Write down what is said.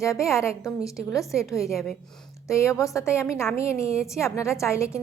যাবে আর একদম মিষ্টিগুলো সেট হয়ে যাবে। তো এই অবস্থাতেই আমি নামিয়ে নিয়েছি। আপনারা চাইলে কিন্তু